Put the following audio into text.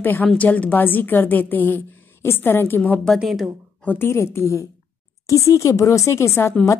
पे हम जल्दबाजी कर देते हैं। इस तरह की मोहब्बतें तो होती रहती हैं। किसी के भरोसे के साथ मत।